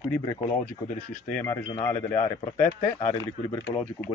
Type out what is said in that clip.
Equilibrio ecologico del sistema regionale delle aree protette, area dell'equilibrio ecologico.